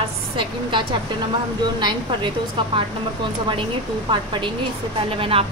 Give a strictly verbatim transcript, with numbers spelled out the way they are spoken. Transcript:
Second का chapter number हम जो नाइन्थ पढ़ रहे थे उसका पार्ट नंबर कौन सा पढ़ेंगे, टू पार्ट पढ़ेंगे। इससे पहले मैंने आपको।